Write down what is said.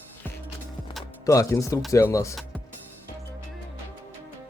Так, інструкція в нас.